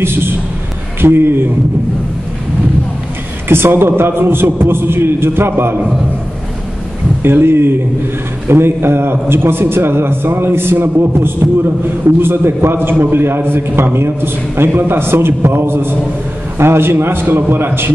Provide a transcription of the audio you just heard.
Que são adotados no seu posto de trabalho. De conscientização, ela ensina boa postura, o uso adequado de mobiliários e equipamentos, a implantação de pausas, a ginástica laborativa.